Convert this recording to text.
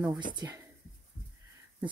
Новости.